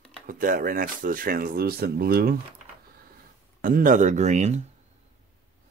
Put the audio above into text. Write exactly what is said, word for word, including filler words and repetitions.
Put that right next to the translucent blue. Another green.